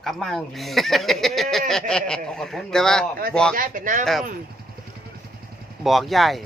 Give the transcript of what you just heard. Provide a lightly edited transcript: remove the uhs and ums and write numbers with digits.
กลับมาจังสิหมู่เลย เอากระทุน แต่ว่า บอก ยายไปนำ บอกยาย